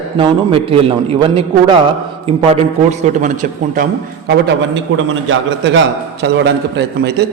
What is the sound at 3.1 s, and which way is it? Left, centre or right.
A man's voice, right.